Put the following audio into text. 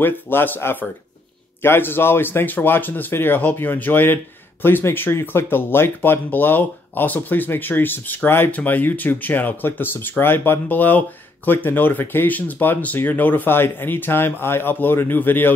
With less effort. Guys, as always, thanks for watching this video. I hope you enjoyed it. Please make sure you click the like button below. Also, please make sure you subscribe to my YouTube channel. Click the subscribe button below. Click the notifications button so you're notified anytime I upload a new video.